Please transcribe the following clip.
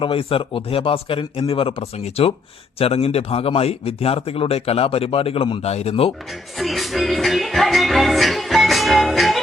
Supervisor ഉദയഭാസ്കരൻ എന്നിവർ പ്രസംഗിച്ചു. ചടങ്ങിന്റെ ഭാഗമായി വിദ്യാർത്ഥികളുടെ കലാപരിപാടികളുമുണ്ടായിരുന്നു.